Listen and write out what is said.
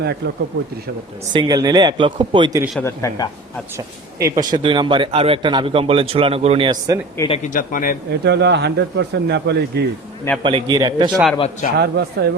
1,35,000 টাকা। সিঙ্গেল নিলে 1,35,000 টাকা। আচ্ছা, এই পাশে 2 নম্বরে আরো একটা নাভি কম্বলের ঝুলানো গরু নিয়ে আসছেন, এটা কি জাতমানের? এটা হলো 100% নেপালি গির। নেপালি গির একটা ষাঁড় বাচ্চা। ষাঁড় বাচ্চা। এবং